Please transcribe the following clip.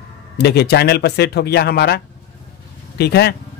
देखिए चैनल पर सेट हो गया हमारा, ठीक है।